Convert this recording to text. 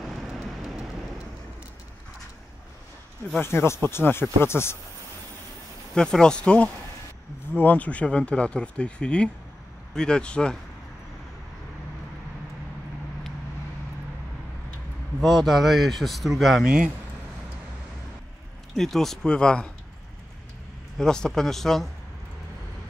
I właśnie rozpoczyna się proces defrostu. Wyłączył się wentylator w tej chwili. Widać, że woda leje się strugami i tu spływa roztopiony szron.